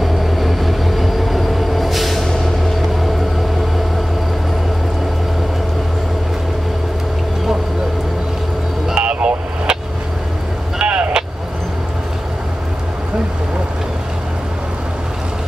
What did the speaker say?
Five more. 9.